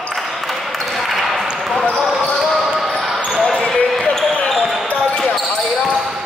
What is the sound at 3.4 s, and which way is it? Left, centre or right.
Basketball bounce, left.